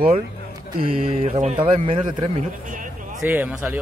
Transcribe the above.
Gol y remontada en menos de 3 minutos. Sí, hemos salido.